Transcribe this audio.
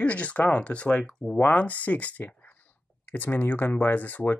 Huge discount, it's like 160. It means you can buy this watch.